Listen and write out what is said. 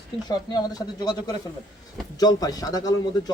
Screenshot নিয়ে আমাদের সাথে যোগাযোগ করে ফেলবেন। জলপাই সাদা কালোর মধ্যে।